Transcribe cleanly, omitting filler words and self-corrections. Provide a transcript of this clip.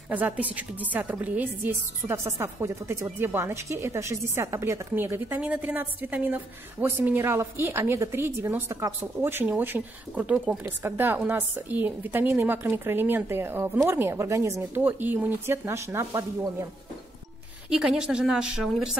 За 1050 рублей. Здесь сюда в состав входят вот эти вот две баночки. Это 60 таблеток мегавитамина, 13 витаминов, 8 минералов и омега-3 90 капсул. Очень и очень крутой комплекс. Когда у нас и витамины, и макро-микроэлементы в норме в организме, то и иммунитет наш на подъеме. И, конечно же, наш универсальный